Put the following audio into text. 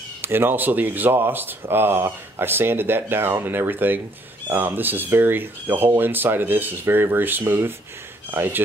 And also the exhaust, I sanded that down and everything. This is the whole inside of this is very, very smooth.